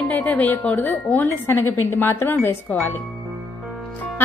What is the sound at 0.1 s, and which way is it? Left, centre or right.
Speech, left.